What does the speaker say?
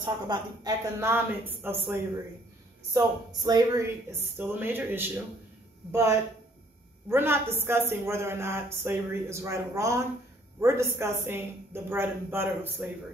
Talk about the economics of slavery. So slavery is still a major issue, but we're not discussing whether or not slavery is right or wrong. We're discussing the bread and butter of slavery.